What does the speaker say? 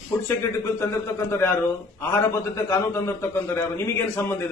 Food security bill ತಂದಿರ್ತಕ್ಕಂಥವ್ರು ಯಾರು? ಆಹಾರ ಭದ್ರತೆ ಕಾನೂನು ತಂದಿರ್ತಕ್ಕಂಥವ್ರು ಯಾರು? ನಿಮಗೇನು ಸಂಬಂಧ ಇದೆ?